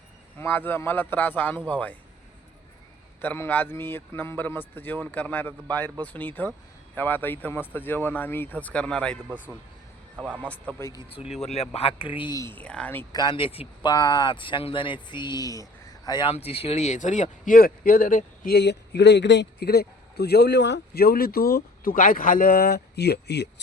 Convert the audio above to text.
मला तर असा अनुभव आहे. तर मग आज मी एक नंबर मस्त जेवण करणार आहे बाहेर बसून इथं. तेव्हा आता इथं मस्त जेवण आम्ही इथंच करणार आहेत बसून. हवा मस्तपैकी चुलीवरल्या भाकरी आणि कांद्याची पात, शेंगदाण्याची. आई आमची शेळी आहे. चल ये ये ये रे, ये ये इकडे इकडे इकडे. तू जेवली? हा, जेवली तू? तू काय खाल्लं? ये ये.